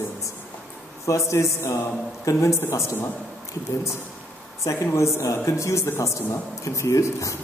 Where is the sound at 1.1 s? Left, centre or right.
Left.